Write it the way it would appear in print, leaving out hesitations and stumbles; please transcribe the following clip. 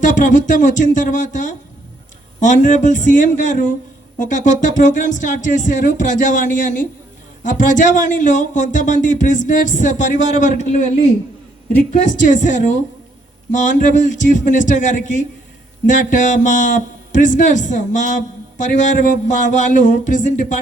కొత్త ప్రభుత్వం వచ్చిన తర్వాత ఆనరబుల్ సీఎం గారు ఒక కొత్త ప్రోగ్రామ్ స్టార్ట్ చేశారు, ప్రజావాణి అని. ఆ ప్రజావాణిలో కొంతమంది ప్రిజనర్స్ పరివార వర్గాలు వెళ్ళి రిక్వెస్ట్ చేశారు మా honourable chief minister గారికి దట్ మా ప్రిజనర్స్, మా పరివార వాళ్ళు ప్రిజన్ డిపార్ట్మెంట్.